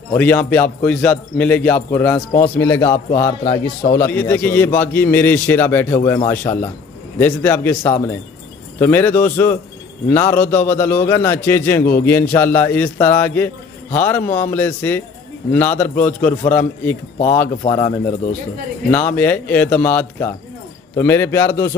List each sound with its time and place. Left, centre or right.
0.1 s a man's voice: centre
17.6 s a man's voice: centre
18.9 s a man's voice: centre